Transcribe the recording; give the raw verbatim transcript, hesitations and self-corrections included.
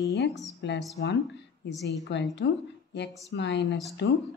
X plus one is equal to x minus two.